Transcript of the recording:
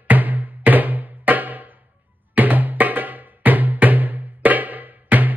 (no speech)